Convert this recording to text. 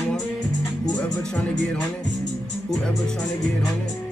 Whoever tryna get on it, whoever tryna get on it.